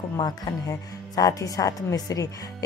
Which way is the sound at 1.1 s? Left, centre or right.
Left.